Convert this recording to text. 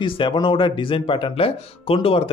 7ஓட design பேட்டர்னில் கொண்டு வரதுக்கு.